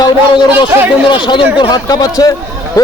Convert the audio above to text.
বড় গরু দর্শক বন্ধুরা, সাধনপুর হাট কাঁপাচ্ছে।